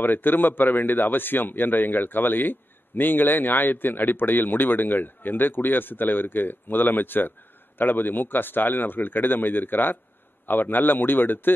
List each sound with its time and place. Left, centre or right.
0.0 s a man's voice: left